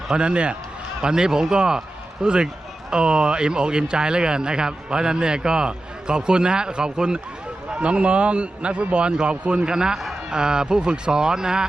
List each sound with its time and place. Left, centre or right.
0.2 s a man's voice: right